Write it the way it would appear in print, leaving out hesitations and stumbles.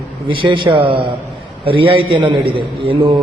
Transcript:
ವಿಶೇಷ ರಿಯಾಯಿತಿಯನ್ನು ನೀಡಿದೆ. ಏನು.